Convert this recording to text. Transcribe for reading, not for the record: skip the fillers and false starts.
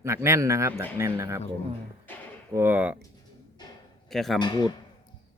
หนักแน่นนะครับหนักแน่นนะครับผม ก็ แค่คำพูด